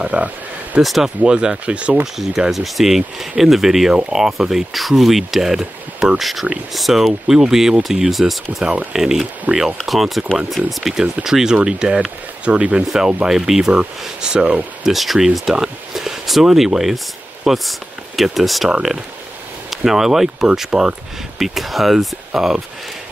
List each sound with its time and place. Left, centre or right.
0.0 s speech: right
0.8 s speech: centre
1.2 s speech: centre
2.5 s speech: centre; by 12.8 s right
12.8 s speech: centre
14.9 s speech: centre